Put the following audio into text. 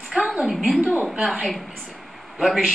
使うのに面倒が入るんです。 Let me